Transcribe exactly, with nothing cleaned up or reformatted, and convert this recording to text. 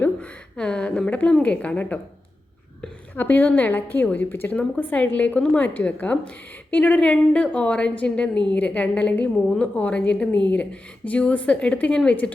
നമ്മുടെ പ്ലം കേക്കാണ് കേട്ടോ. അപ്പോൾ ഇതൊന്ന് ഇളക്കി യോജിപ്പിച്ചിട്ട് നമുക്ക് സൈഡിലേക്കൊന്ന് മാറ്റി വെക്കാം. പിന്നീട് രണ്ട് ഓറഞ്ചിന്റെ നീര്, രണ്ടല്ലെങ്കിൽ മൂന്ന് ഓറഞ്ചിന്റെ നീര് ജ്യൂസ് എടുത്ത് ഞാൻ വെച്ചിട്ടുണ്ട്.